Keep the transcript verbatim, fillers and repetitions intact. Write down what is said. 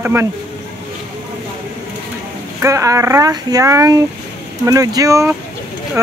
Teman, ke arah yang menuju.